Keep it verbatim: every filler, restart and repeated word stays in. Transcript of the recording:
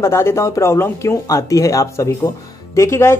बता देता हूँ प्रॉब्लम क्यों आती है आप सभी को। देखिए गाइस।